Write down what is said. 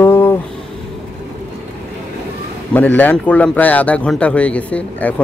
তো মানে ল্যান্ড করলাম প্রায় আধা ঘন্টা হয়ে গেছে। এখন।